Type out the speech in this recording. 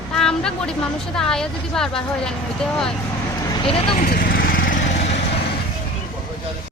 তা আমরা গরিব মানুষের আয়া যদি বারবার হয়রানি হইতে হয়, এটা তো উচিত না।